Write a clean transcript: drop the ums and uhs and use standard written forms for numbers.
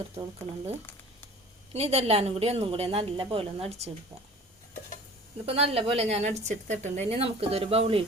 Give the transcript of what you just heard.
ചേർത്ത് കൊടുക്കുന്നുണ്ട്. ഇനി ഇതെല്ലാം കൂടി ഒന്നും കൂടി നല്ല പോലെ ഒന്ന് അടിച്ചെടുക്കാം. ഇതിപ്പോൾ നല്ല പോലെ ഞാൻ അടിച്ചെടുത്തിട്ടുണ്ട്. ഇനി നമുക്കിതൊരു ബൗളിൽ.